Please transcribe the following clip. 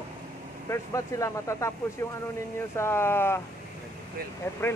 First batch sila, matatapos yung ano ninyo sa April.